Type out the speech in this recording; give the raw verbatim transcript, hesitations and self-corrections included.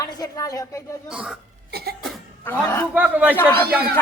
કેટલા લે કહી દેજો. આમ શું કહો કે વચ્ચે?